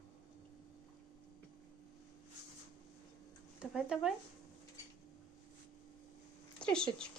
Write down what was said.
Давай, давай. Трішечки.